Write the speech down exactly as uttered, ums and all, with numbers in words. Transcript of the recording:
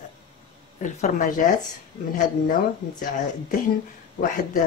الفرماجات من هذا النوع نتاع الدهن، واحد.